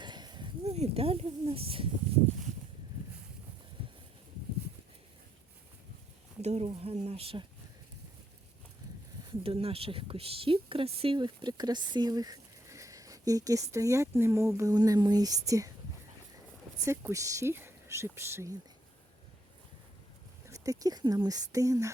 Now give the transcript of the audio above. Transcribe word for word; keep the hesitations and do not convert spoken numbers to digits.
Ну і далі у нас дорога наша до наших кущів красивих, прекрасивих, які стоять немовби у намисті. Це кущі шипшини. В таких намистинах.